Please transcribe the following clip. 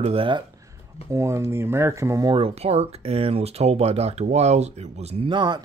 To that on the American Memorial Park and was told by Dr. Wiles it was not.